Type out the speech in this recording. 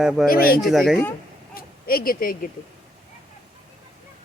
बायांची जागा आहे. एक घेतो, एक घेतो.